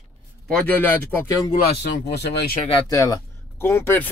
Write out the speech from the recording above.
Pode olhar de qualquer angulação que você vai enxergar a tela com perfeição.